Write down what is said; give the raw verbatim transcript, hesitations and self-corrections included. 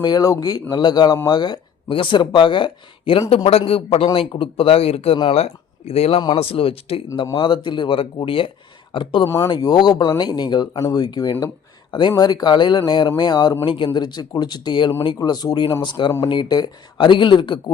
மேலோங்கி நல்ல காலமாக மிக சிறப்பாக இரண்டு மடங்கு பலனை கொடுப்பதாக இருக்கிறதுனால இதையெல்லாம் மனசில் வச்சுட்டு இந்த மாதத்தில் வரக்கூடிய அற்புதமான யோக பலனை நீங்கள் அனுபவிக்க வேண்டும். அதே மாதிரி காலையில் நேரமே ஆறு மணிக்கு எந்திரிச்சு குளிச்சுட்டு ஏழு மணிக்குள்ளே சூரிய நமஸ்காரம் பண்ணிட்டு அருகில் இருக்கக்கூடிய.